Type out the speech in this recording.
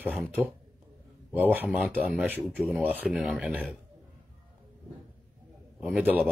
Fahamto waa waxa maanta aan meesha u joogno, waa akhrinayna micnaheeda. Waa midda labaad.